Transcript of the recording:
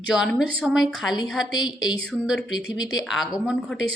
জন্মের সময় খালি হাতেই এই সুন্দর পৃথিবীতে আগমন ঘটে।